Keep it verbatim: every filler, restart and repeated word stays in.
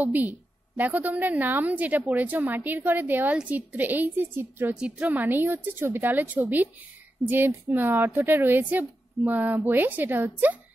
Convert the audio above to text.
ছবি। দেখো তোমরা নাম যেটা পড়েছো, মাটির ঘরে দেওয়াল চিত্র, এই যে চিত্র, চিত্র মানেই হচ্ছে ছবি। তাহলে ছবির যে অর্থটা রয়েছে বইয়ে সেটা হচ্ছে।